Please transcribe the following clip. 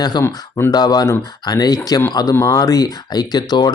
സ്നേഹം ഉണ്ടാവാനും അനൈക്യം അത് മാറി ഐക്യത്തോടെ.